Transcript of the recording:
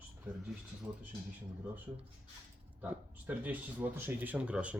40 zł 60 groszy. Tak, 40 zł 60 groszy.